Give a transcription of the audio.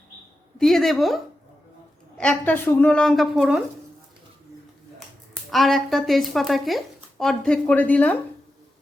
দিয়ে দেব একটা শুকনো লঙ্কা ফোড়ন আর একটা তেজপাতাকে অর্ধেক করে দিলাম।